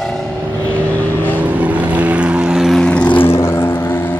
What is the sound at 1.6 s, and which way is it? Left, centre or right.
Vehicle, right.